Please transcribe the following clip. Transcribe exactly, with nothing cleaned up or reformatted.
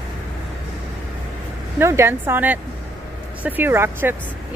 No dents on it. Just a few rock chips.